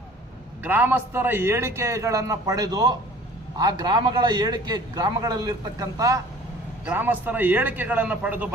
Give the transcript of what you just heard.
ಗ್ರಾಮಸ್ಥರ ಹೇಳಿಕೆಗಳನ್ನು ಪಡೆದು, ಆ ಗ್ರಾಮಗಳ ಹೇಳಿಕೆ, ಗ್ರಾಮಗಳಲ್ಲಿರ್ತಕ್ಕಂಥ ಗ್ರಾಮಸ್ಥರ ಹೇಳಿಕೆಗಳನ್ನು ಪಡೆದು.